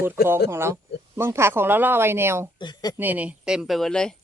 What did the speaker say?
ดของของเรา เบิ่งผักของเรา เราเอาไว้แนว นี่นี่ เต็มไปหมดเลย